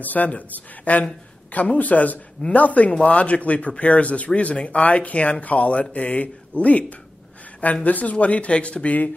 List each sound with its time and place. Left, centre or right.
0.0 s speech: left